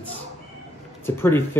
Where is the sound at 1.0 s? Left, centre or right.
Centre.